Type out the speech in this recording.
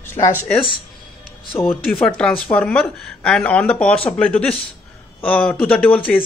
slash S. So T for transformer, and on the power supply to this 230 volts AC.